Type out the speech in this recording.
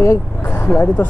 ಗಾಡಿ.